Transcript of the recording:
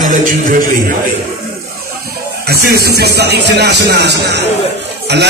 Let you greatly. I see Superstar International.